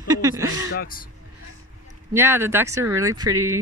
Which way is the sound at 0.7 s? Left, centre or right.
Left.